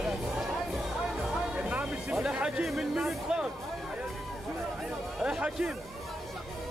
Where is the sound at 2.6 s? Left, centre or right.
Centre.